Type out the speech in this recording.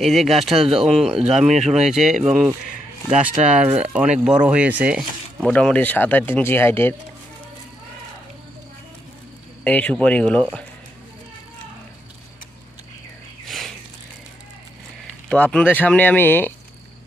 এই যে গাছটা জার্মিনেশন হয়েছে এবং গাছটার অনেক বড় হয়েছে, মোটামুটি 7-8 ইঞ্চি হাইটের এই সুপারিগুলো। তো আপনাদের সামনে আমি